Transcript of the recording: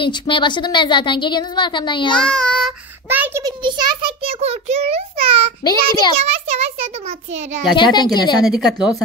Çıkmaya başladım ben zaten. Geliyorsunuz mu arkamdan ya? Ya belki biz düşersek diye korkuyoruz da. Benim gibi yap. Yavaş yavaş adım atıyorum. Ya kertenkele sen de dikkatli ol.